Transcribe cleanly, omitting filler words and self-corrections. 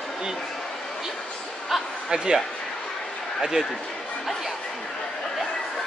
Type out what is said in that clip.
アジア。アジア人。アジア。